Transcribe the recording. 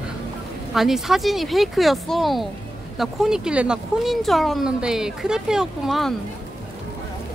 아니, 사진이 fake였어. 나 콘 있길래 나 콘인 줄 알았는데 크레페였구만.